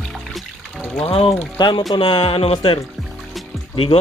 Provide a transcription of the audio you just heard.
Wow, saan mo to na ano, master? Digos?